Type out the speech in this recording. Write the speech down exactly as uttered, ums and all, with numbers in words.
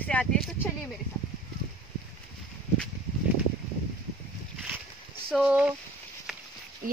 से आती है, तो चलिए मेरे साथ। सो,